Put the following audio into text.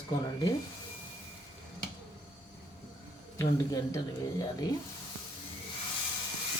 వేసుకోవాలండి. 2 గంటలు వేయాలి.